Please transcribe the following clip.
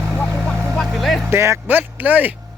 วักวักวักขึ้นเลย แตกเบิดเลย